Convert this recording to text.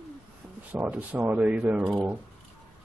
side to side either, or.